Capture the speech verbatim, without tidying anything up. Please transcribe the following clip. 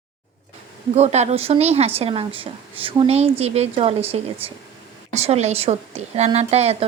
গোটা রসুনই হাঁসের মাংস, শুনেই জিভে জল এসে গেছে। আসলে সত্যি রান্নাটা এত।